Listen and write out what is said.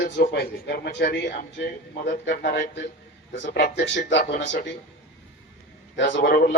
झोपायचे. कर्मचारी आमचे मदत करणार आहेत ते त्याचं प्रात्यक्षिक दाखवण्यासाठी. त्याचबरोबर.